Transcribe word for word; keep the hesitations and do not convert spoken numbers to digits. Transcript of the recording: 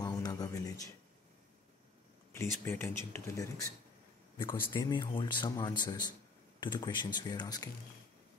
Ao Naga village. Please pay attention to the lyrics because they may hold some answers to the questions we are asking.